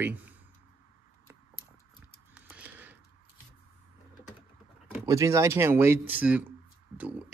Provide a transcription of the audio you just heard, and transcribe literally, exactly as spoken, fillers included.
Which means I can't wait to.